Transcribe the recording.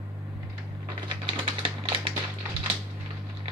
(no speech)